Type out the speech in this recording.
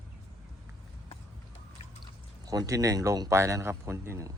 คนที่หนึ่งลงไปแล้วนะครับ คนที่หนึ่ง